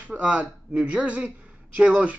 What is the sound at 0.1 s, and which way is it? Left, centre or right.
Speech, right.